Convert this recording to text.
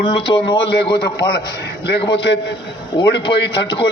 కుళ్ళుతోనో లేకపోతే ఓడిపోయి తట్టుకో.